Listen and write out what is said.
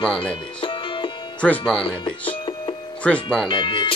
Brown that bitch. Chris Brown that bitch. Chris Brown that bitch.